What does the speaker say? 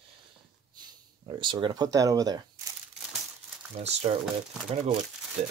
All right, so we're going to put that over there. I'm going to start with, we're going to go with